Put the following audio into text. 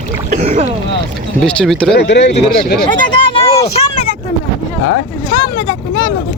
বৃষ্টির ভিতরে মাছ শিকার। সামনে দেখবেন না। হ্যাঁ। সামনে দেখবেন না।